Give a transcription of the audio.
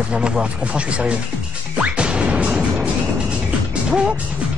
Venir me voir, tu comprends, je suis sérieux.